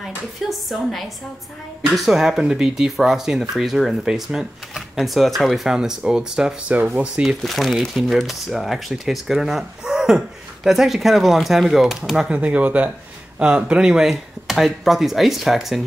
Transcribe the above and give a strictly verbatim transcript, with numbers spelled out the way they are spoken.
It feels so nice outside. We just so happened to be defrosting the freezer in the basement, and so that's how we found this old stuff. So we'll see if the twenty eighteen ribs uh, actually taste good or not. That's actually kind of a long time ago. I'm not gonna think about that. Uh, but anyway, I brought these ice packs in.